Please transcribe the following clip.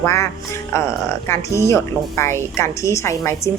ว่าการที่หยดลงไป การที่ใช้ไม้จิ้ม